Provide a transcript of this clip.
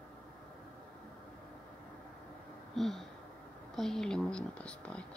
Поели, можно поспать.